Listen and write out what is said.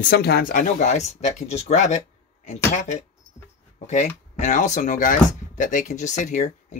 Sometimes I know guys that can just grab it and tap it, okay? And I also know guys that they can just sit here and